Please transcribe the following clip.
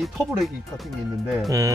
이 터보레기 같은 게 있는데.